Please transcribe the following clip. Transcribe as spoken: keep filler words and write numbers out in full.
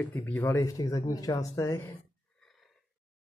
Ty bývaly v těch zadních částech.